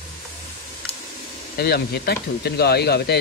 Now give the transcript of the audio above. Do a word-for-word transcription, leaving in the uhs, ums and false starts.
Thế bây giờ mình sẽ tách thử chân G i giê bê tê.